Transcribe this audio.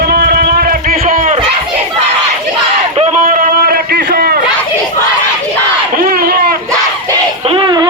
তোমার আমার একই স্বর, তোমার আমার একই স্বর। We want, we.